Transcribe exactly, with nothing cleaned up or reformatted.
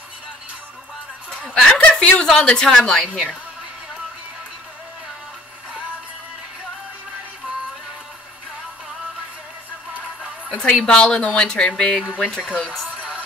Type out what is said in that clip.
I'm confused on the timeline here. That's how you ball in the winter in big winter coats.